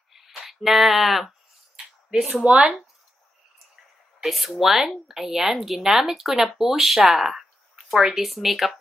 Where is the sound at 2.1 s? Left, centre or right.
Centre.